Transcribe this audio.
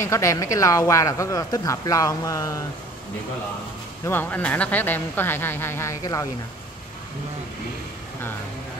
Có đem mấy cái lo qua là có tích hợp lo không? Có lo. Đúng không? Anh nãy nó thấy đem có hai cái lo gì nè. À.